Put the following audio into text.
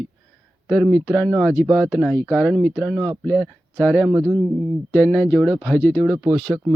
तर मित्रांनो, अजिबात नाही. कारण मित्रांनो, आपल्या चाऱ्यामधून त्यांना जेवढं पाहिजे तेवढं पोषक.